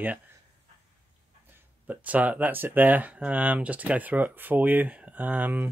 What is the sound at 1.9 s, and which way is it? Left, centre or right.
Speech, right.